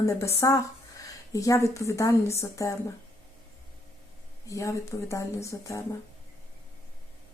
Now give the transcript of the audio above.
Небесах, і я відповідальність за тебе. Я відповідальність за тебе.